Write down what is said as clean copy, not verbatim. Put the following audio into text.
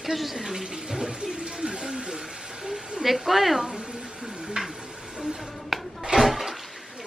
켜주세요. 내 거예요.